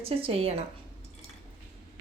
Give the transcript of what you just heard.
ചെയ്യണം.